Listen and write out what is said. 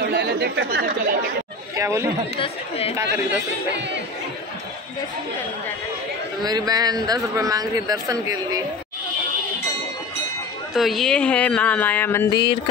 क्या बोले? 10 रुपये। क्या करेगी 10 रुपये? तो मेरी बहन 10 रुपये मांग रही है दर्शन के लिए। तो ये है महामाया मंदिर।